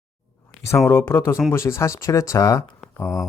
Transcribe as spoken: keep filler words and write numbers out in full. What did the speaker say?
이상으로 프로토 승부식 사십칠 회차 어,